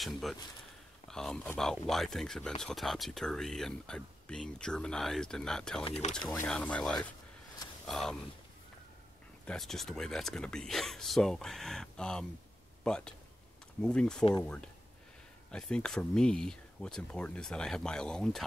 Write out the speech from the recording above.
But about why things have been so topsy-turvy and I being Germanized and not telling you what's going on in my life. That's just the way that's going to be. So, but moving forward, I think for me, what's important is that I have my alone time.